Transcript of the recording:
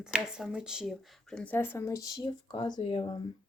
Принцеса мечів. Принцеса мечів вказує вам.